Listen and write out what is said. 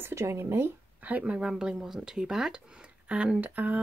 Thanks for joining me. I hope my rambling wasn't too bad, and